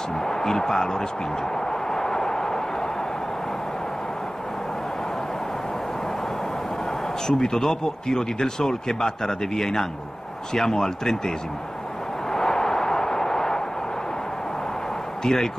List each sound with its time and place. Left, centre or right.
0.2 s speech: centre
1.7 s vehicle: centre
7.2 s speech: centre
12.3 s vehicle: centre
15.2 s speech: centre